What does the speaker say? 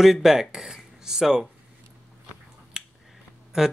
Put it back. So.